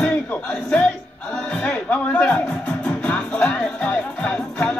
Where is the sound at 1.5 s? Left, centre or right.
Centre.